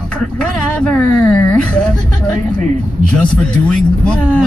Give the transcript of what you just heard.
Whatever. That's crazy. Just for doing what?